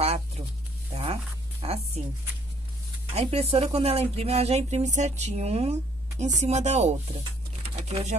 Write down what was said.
4, tá? Assim. A impressora, quando ela imprime, ela já imprime certinho, uma em cima da outra. Aqui eu já